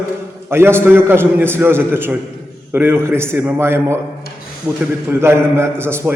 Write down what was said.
А я стою, каже, мені сльози течуть. Дорогі у Христі, ми маємо бути відповідальними за своє.